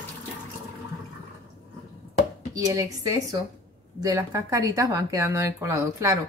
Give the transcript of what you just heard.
Y el exceso de las cascaritas van quedando en el colador. Claro,